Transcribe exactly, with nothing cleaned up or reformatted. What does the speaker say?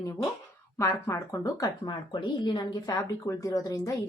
ನೀವು ಮಾರ್ಕ್ ಮಾಡಿಕೊಂಡು ಕಟ್ ಮಾಡ್ಕೊಳ್ಳಿ. ಇಲ್ಲಿ ನನಗೆ ಫ್ಯಾಬ್ರಿಕ್ ಉಳಿದಿರೋದ್ರಿಂದ.